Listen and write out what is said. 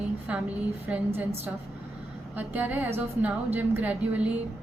Family, friends and stuff. અત્યારે as of નાવ જેમ ગ્રેડ્યુઅલી.